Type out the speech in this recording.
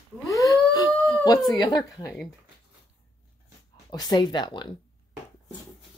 Ooh. What's the other kind? Oh, save that one.